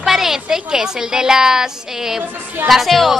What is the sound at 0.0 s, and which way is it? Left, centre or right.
A woman's voice, centre.